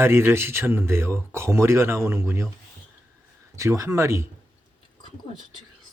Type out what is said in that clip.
마리를 씻었는데요. 거머리가 나오는군요. 지금 한 마리. 큰 건 저쪽에 있어.